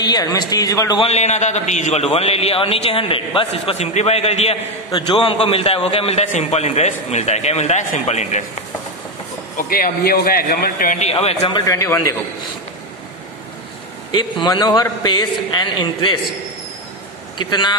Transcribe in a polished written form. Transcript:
Year means t is equal to 1 लेना था तो t is equal to 1 ले लिया और नीचे 100, बस इसको सिंप्लीफाई कर दिया तो जो हमको मिलता है वो क्या मिलता है, सिंपल इंटरेस्ट मिलता है। क्या मिलता है, simple interest. Okay, अब ये हो गया एग्जाम्पल 20। अब एग्जाम्पल 21 देखो। If Manohar pays an interest कितना?